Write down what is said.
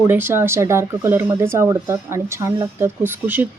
थोड्याशा अशा डार्क कलरमध्येच आवडतात आणि छान लागतात खुसखुशीत.